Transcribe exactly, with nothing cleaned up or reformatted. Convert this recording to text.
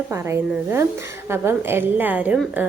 പറയുന്നത്. അപ്പം എല്ലാവരും.